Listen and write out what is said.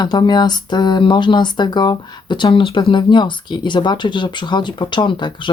Natomiast można z tego wyciągnąć pewne wnioski i zobaczyć, że przychodzi początek, że